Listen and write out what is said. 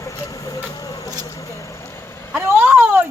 আরে ওই।